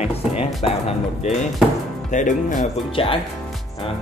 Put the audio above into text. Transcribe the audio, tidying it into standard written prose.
Sẽ tạo thành một cái thế đứng vững chãi.